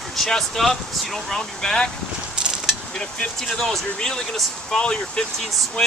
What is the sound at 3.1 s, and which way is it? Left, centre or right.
Speech, centre.